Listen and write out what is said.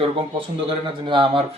ওরকম পছন্দ করে না যে না আমার।